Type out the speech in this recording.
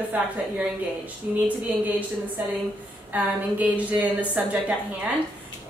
The fact that you're engaged. You need to be engaged in the setting, engaged in the subject at hand.